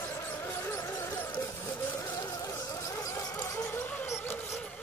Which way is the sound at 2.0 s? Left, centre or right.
Left.